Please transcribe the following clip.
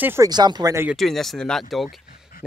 Say for example right now you're doing this and then that dog.